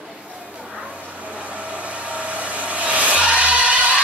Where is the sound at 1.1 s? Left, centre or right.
Right.